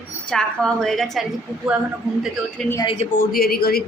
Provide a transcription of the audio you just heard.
চা খাওয়া হয়ে গেছে। আর এই যে কুকু এখনো ঘুম থেকে ওঠেনি, আর এই যে বৌদি এদিক ওদিক।